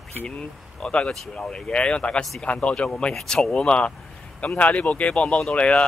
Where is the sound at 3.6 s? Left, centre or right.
Centre.